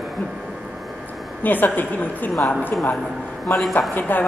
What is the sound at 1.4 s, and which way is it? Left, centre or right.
Speech, left.